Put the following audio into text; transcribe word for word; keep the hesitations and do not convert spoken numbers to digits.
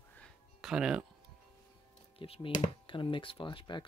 Kind of gives me kind of mixed flashbacks.